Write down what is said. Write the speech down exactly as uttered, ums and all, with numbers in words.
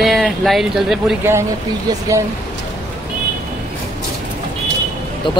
Line चल रही है पूरी गैंग है, P G S gang. तो।